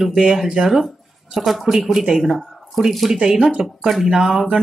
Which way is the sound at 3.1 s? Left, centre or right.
Centre.